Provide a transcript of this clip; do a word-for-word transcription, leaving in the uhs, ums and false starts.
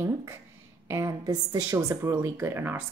Pink, and this, this shows up really good on our skin.